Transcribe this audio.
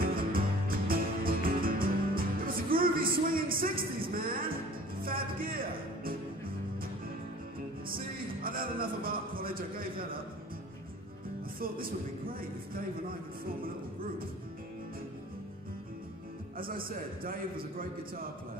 It was a groovy swinging 60s, man. Fab gear. See, I'd had enough of art college, I gave that up. I thought this would be great if Dave and I could form a little group. As I said, Dave was a great guitar player.